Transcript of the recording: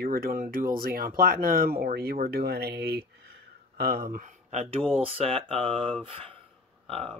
You were doing a dual Xeon Platinum, or you were doing a dual set of